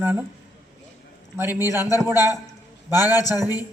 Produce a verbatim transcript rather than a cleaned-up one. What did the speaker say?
మరి మీరందరూ కూడా బాగా చదివి.